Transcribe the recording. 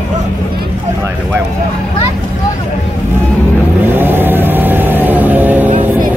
I like the white one.